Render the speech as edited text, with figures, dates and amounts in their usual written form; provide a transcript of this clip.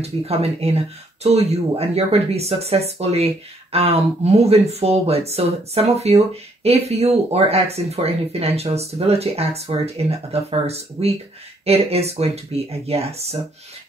To be coming in to you, and you're going to be successfully moving forward. So some of you, if you are asking for any financial stability, ask for it in the first week. It is going to be a yes.